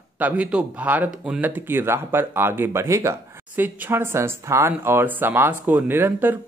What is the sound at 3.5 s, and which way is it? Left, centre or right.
Speech, right.